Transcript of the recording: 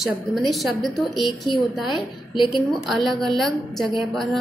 शब्द, मतलब शब्द तो एक ही होता है लेकिन वो अलग अलग जगह पर।